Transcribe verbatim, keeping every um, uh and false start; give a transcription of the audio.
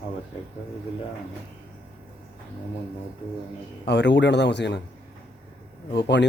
അവരുടെയൊക്കെ ഇതിലാണ് നമ്മൾ മുന്നോട്ട് പോകുന്നത്. അവരുടെ കൂടെയാണ് താമസിക്കണത്. അപ്പോൾ പണി.